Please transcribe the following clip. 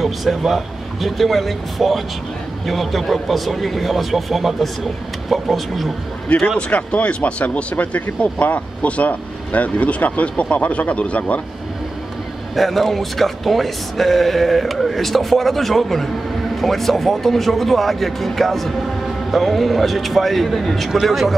Observar, a gente tem um elenco forte e eu não tenho preocupação nenhuma em relação à formatação para o próximo jogo. Devido aos cartões, Marcelo, você vai ter que poupar, força, né? Devido aos cartões, poupar vários jogadores agora. Não, os cartões estão fora do jogo, né? Então eles só voltam no jogo do Águia aqui em casa. Então a gente vai escolher o jogador.